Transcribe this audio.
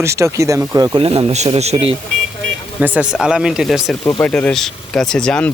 মরিচটাও কী দামে ক্রয় করলেন আমরা সরাসরি মেসার্স আলামিন ট্রেডার্সের প্রোপাইটরের কাছে জানব।